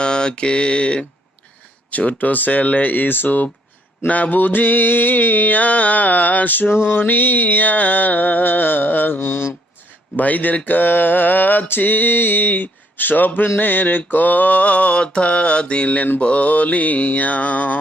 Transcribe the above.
ডাকে। ছোট ছেলে ইউসুফ না বুঝিয়া শুনিয়া ভাইদের কাছে স্বপ্নের কথা দিলেন বলিয়া।